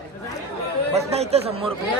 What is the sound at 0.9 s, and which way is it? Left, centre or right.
Speech, centre.